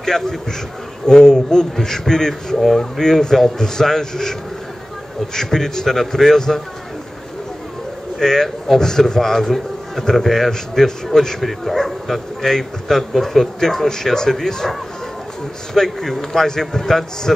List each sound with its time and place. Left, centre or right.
0.0 s a man's voice: centre
8.2 s a man's voice: centre
13.8 s a man's voice: centre
15.7 s a man's voice: centre